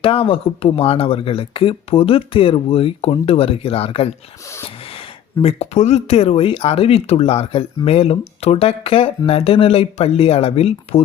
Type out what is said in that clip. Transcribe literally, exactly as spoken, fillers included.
எட்டாம் வகுப்பு மாணவர்களுக்கு பொது தேர்வை கொண்டு வருகிறார்கள். பொதுத் தேர்வை அறிவித்துள்ளார்கள். மேலும் தொடக்க நடுநிலை பள்ளி அளவில்.